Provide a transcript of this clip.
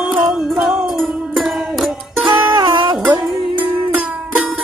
Lonely highway.